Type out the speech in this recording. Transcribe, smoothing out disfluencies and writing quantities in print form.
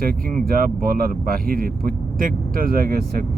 Checking যা বলার বাহিরে প্রত্যেকটা জায়গায়।